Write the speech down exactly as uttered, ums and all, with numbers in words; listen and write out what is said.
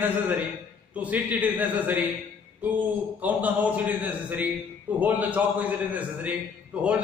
Necessary, to sit it is necessary, to count the notes it is necessary, to hold the chalk piece it is necessary, to hold.